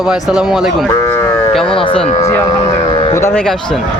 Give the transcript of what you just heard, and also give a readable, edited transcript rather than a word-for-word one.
ভাই আসসালামু আলাইকুম, কেমন আছেন? জি আলহামদুলিল্লাহ। কোথা থেকে আসছেন?